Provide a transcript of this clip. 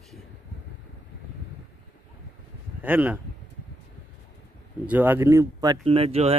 है ना, जो अग्निपथ में जो है।